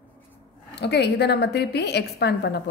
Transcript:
Okay, இதை நம்ம திருப்பி எக்ஸ்பேண்ட் பண்ண போகிறோம்.